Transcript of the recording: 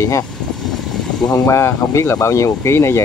Ha. Cũng không biết là bao nhiêu một ký nãy giờ.